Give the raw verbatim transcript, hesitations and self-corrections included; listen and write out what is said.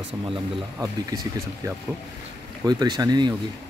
अल्हम्दुलिल्लाह अब भी किसी किस्म की आपको कोई परेशानी नहीं होगी।